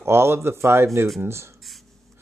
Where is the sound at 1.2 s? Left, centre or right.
Right.